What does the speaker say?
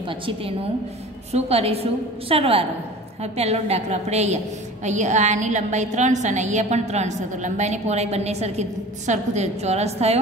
પછી તેનું શું કરીશું? સરવાળો. હવે પહેલો દાખલો આપણે અહીંયા આની લંબાઈ 3 છે અને અહીંયા પણ 3 છે, તો લંબાઈની પહોળાઈ બંને સરખું થયું, ચોરસ થયો.